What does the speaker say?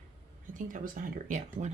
I think that was 100. Yeah,